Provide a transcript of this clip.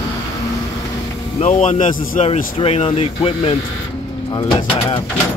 No unnecessary strain on the equipment unless I have to.